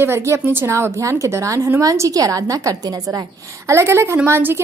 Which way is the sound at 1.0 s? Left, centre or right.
Right.